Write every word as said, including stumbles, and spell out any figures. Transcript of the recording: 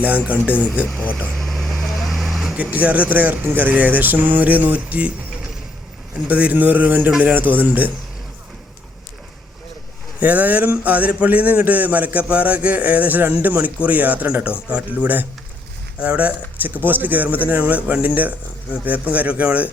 എല്ലാം കണ്ട് നിങ്ങൾക്ക് പോകട്ടോ. ടിക്കറ്റ് ചാർജ് എത്ര കറക്റ്റ് എനിക്കറിയില്ല. ഏകദേശം ഒരു നൂറ്റി അൻപത് ഇരുന്നൂറ് രൂപേന്റെ ഉള്ളിലാണ് തോന്നുന്നുണ്ട്. ഏതായാലും ആതിരപ്പള്ളിയിൽ നിന്ന് ഇങ്ങോട്ട് മലക്കപ്പാറക്ക് ഏകദേശം രണ്ട് മണിക്കൂർ യാത്ര ഉണ്ട് കേട്ടോ കാട്ടിലൂടെ. അതവിടെ ചെക്ക് പോസ്റ്റിൽ കയറുമ്പോൾ തന്നെ നമ്മൾ വണ്ടിന്റെ പേപ്പറും കാര്യമൊക്കെ നമ്മൾ.